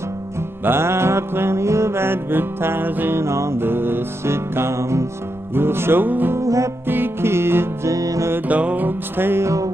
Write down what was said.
Buy plenty of advertising on the sitcoms. We'll show happy kids in A Dog's Tale.